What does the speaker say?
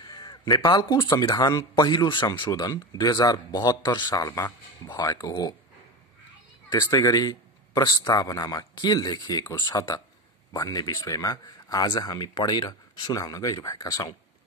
नेपालको संविधान पहिलो संशोधन 2072 सालमा भएको हो। त्यस्तै गरी प्रस्तावनामा के लेखिएको छ त भन्ने विषयमा आज हामी पढेर सुनाउन गइरहेका छौं।